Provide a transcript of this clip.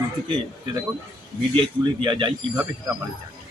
নথিকে সেটা মিডিয়ায় তুলে দেওয়া যায় কীভাবে, সেটা আমরা জানি।